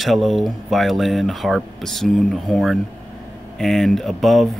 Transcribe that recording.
Cello, violin, harp, bassoon, horn, and above